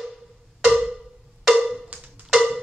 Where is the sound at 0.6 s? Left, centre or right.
Centre.